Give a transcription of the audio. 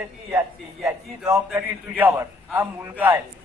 की याची जबाबदारी तुझ्यावर, हा मुलगा आहे.